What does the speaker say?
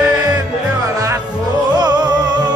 De balazo.